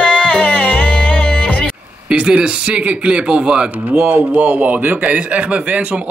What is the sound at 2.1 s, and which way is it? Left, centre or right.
Speech, right.